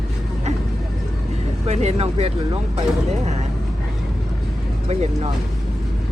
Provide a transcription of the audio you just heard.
เพิ่นเห็นน้องเพชรแล้วลงไปก็เลยหา บ่เห็นน้อง